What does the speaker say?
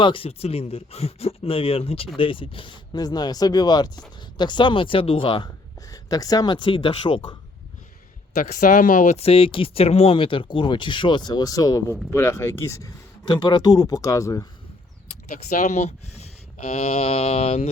Баксів циліндр, навірно, чи 10. Не знаю, собівартість. Так само ця дуга. Так само цей дашок. Так само оце якийсь термометр, курва, чи що це, осоло, бляха, якийсь температуру показує. Так само, не